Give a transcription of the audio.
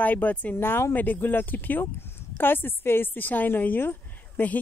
Button now. May the good Lord keep you, cause his face to shine on you. May he